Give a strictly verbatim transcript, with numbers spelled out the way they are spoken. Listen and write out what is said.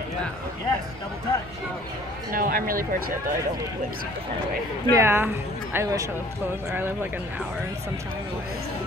No. Yes, double touch. No, I'm really fortunate that I don't live super far away. Yeah, I wish I lived closer. I live like an hour and some time away. So.